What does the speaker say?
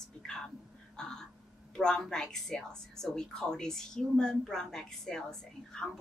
Become brown-like cells. So we call these human brown-like cells and.